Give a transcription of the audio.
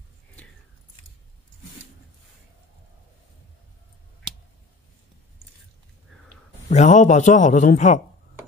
然后把钻好的灯泡。